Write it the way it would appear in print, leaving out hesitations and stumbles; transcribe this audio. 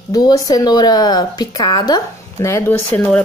Duas cenouras picadas, né? Duas cenouras.